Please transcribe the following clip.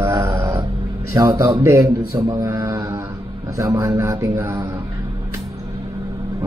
Shout out din dun sa mga kasamahan nating.